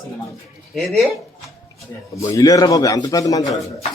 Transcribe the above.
ఏది? ఇలేర్రా బాబు, ఎంత పెద్ద మంచం అది.